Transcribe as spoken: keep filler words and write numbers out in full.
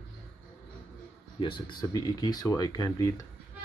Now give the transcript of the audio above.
Yes, it's a P E key, so I can read.